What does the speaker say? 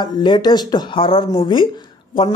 Latest horror movie. 1.